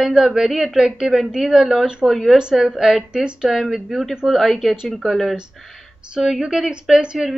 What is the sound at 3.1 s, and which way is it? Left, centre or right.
Speech, centre.